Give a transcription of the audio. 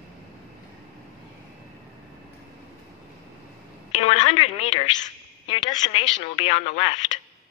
In 100 meters, your destination will be on the left.